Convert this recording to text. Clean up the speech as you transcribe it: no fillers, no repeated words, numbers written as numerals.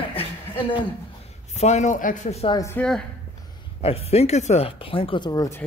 And then final exercise here. I think it's a plank with a rotation.